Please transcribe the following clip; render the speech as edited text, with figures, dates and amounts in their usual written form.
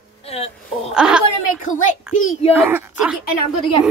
I'm gonna make a lit beat, yo, and I'm gonna get.